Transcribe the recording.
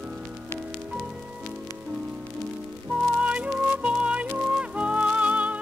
Баю, баю.